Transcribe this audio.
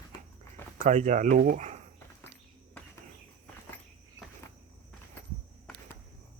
ใครจะรู้